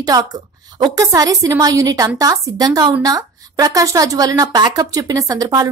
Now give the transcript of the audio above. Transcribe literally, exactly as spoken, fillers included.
Talk. ఒక్కసారి cinema unit అంతా సిద్ధంగా ఉన్నా ప్రకాష్ రాజ్ వలన ప్యాకప్ చెప్పిన సందర్భాలు.